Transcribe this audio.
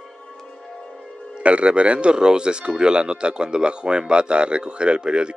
El reverendo Rose descubrió la nota cuando bajó en bata a recoger el periódico.